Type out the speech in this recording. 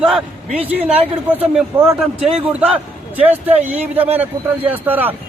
BC నాయకుడి కోసం మేము పోరాటం చేయకూడదా? చేస్తే ఈ విధమైన కుట్రలు చేస్తారా?